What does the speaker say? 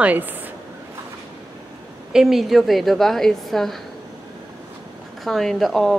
Nice. Emilio Vedova is a kind of